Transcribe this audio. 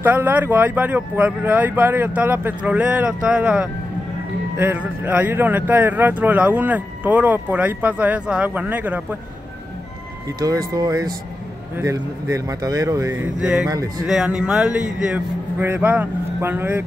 Está largo, hay varios, está la petrolera, está ahí donde está el rastro de la UNE, Toro, por ahí pasa esa agua negra, pues. Y todo esto es del matadero de animales. De animales y de rebaja, cuando